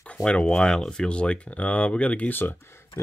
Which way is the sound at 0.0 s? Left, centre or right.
Left.